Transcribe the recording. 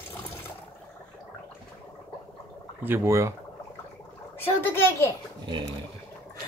이게 뭐야? ショートケーキ。 예.